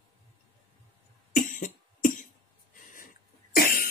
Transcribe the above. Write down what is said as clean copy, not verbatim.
(no speech)